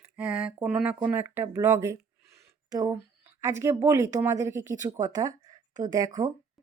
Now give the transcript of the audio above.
কোনো না কোনো একটা ব্লগে। তো আজকে বলি তোমাদেরকে কিছু কথা। তো দেখো।